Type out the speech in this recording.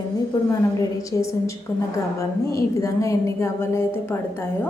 ఇప్పుడు మనం రెడీ చేసి ఉంచుకున్న గవ్వల్ని ఈ విధంగా ఎన్ని గవ్వలు అయితే పడతాయో.